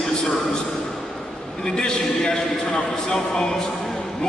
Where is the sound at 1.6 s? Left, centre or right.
Left.